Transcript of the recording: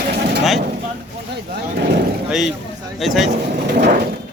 ভাই, এই সাইজ।